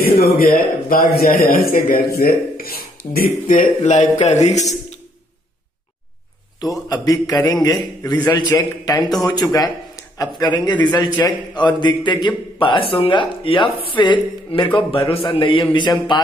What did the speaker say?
हो गया है, भाग जाए यहाँ से घर से, देखते लाइफ का रिस्क। तो अभी करेंगे result check, time तो हो चुका है, अब करेंगे रिजल्ट चेक और देखते कि पास होगा या फेल। मेरे को भरोसा नहीं है मिशन पास।